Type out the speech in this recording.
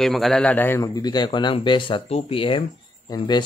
Kayo mag-alala dahil magbibigay ako ng best sa 2 PM and best.